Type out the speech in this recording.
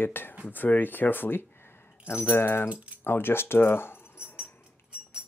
It very carefully, and then I'll just